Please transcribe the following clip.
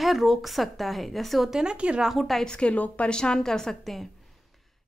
है रोक सकता है। जैसे होते हैं ना कि राहु टाइप्स के लोग परेशान कर सकते हैं।